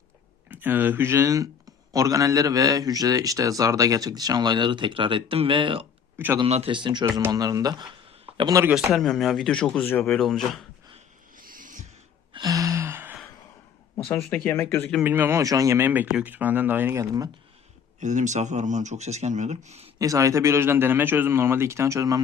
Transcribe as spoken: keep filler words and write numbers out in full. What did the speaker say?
Ee, hücrenin organelleri ve hücre işte zarda gerçekleşen olayları tekrar ettim ve üç adımda testini çözdüm onların da. Ya bunları göstermiyorum ya. Video çok uzuyor böyle olunca. Masanın üstündeki yemek gözüktü mü bilmiyorum ama şu an yemeğim bekliyor. Kütüphaneden daha yeni geldim ben. Evde de misafir var, umarım çok ses gelmiyordur. Neyse, A Y T biyolojiden deneme çözdüm. Normalde iki tane çözmem.